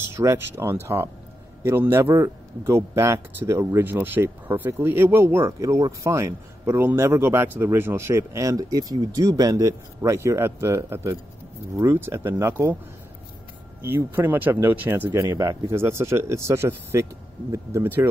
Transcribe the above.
Stretched on top. It'll never go back to the original shape perfectly. It will work. It'll work fine, but it'll never go back to the original shape. And if you do bend it right here at the root, at the knuckle, you pretty much have no chance of getting it back because it's such a thick, the material.